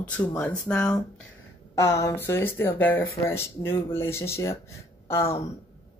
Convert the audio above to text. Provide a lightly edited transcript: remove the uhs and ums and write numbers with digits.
2 months now. So it's still a very fresh, new relationship.